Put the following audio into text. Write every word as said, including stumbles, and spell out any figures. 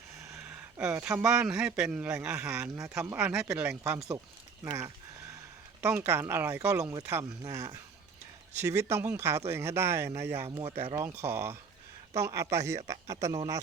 เอ่อทำบ้านให้เป็นแหล่งอาหารนะทำบ้านให้เป็นแหล่งความสุขนะ ต้องการอะไรก็ลงมือทำนะ ชีวิตต้องพึ่งพาตัวเองให้ได้นะอย่ามัวแต่ร้องขอ ต้องอัตหิอัตโนนา